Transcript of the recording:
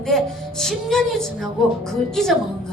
10년이 지나고 그걸 잊어먹은 거야.